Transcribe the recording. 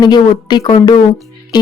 ಒತ್ತಿಕೊಂಡು.